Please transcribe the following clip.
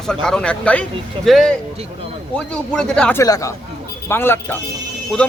আসার কারণ একটাই যে ওই যে উপরে যেটা আছে লেখা বাংলারটা, প্রথম।